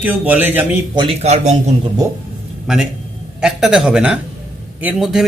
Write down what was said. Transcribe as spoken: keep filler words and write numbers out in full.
কেউ বলে যে আমি পলিকার্ব অঙ্কন করব, মানে একটাতে হবে না, এর মধ্যে।